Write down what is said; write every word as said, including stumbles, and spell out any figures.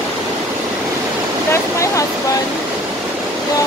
That's my husband. Yeah.